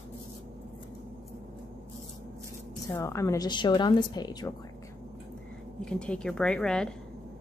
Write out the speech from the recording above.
So I'm going to just show it on this page real quick. You can take your bright red.